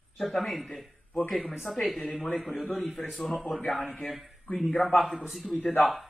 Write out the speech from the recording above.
Certamente, poiché come sapete le molecole odorifere sono organiche, quindi in gran parte costituite da